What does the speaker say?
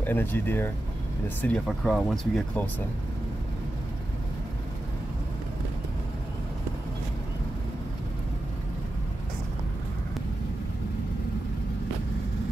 Energy there in the city of Accra once we get closer.